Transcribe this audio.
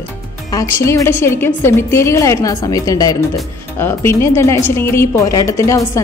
Actually ഇവിടെ ശരിക്കും സെമിത്തേരികളായിരുന്നു ആ സമയത്ത് ഉണ്ടായിരുന്നത്. പിന്നെ എന്താണെന്ന് വെച്ചിട്ടുണ്ടെങ്കിൽ ഈ പോരാട്ടത്തിന്റെ അവസാനം.